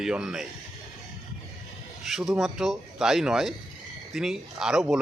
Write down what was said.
নেই। শুধুমাত্র তাই নয়, তিনি আরও বলে।